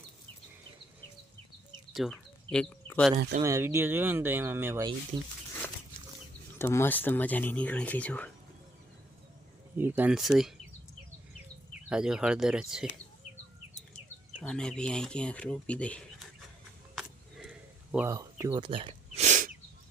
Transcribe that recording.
જો એક વાર તમે વિડીયો જોયો ને તો એમાં મેં વાવી હતી, તો મસ્ત મજાની નીકળી ગઈ. જો, you can see, આ જો હળદર જ છે. તો આને બી અહીં ક્યાંક રોપી દઈ. વાહ, જોરદાર.